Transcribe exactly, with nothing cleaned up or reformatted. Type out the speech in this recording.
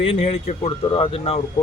ಏನು ಹೇಳಿಕೆ ಕೊಡ್ತಾರೋ ಅದನ್ನು ಅವ್ರು.